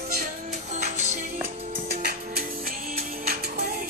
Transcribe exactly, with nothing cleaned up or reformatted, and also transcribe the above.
深呼吸，你会。